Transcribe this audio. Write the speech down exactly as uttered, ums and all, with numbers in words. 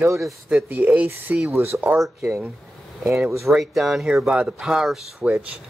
Noticed that the A C was arcing, and it was right down here by the power switch.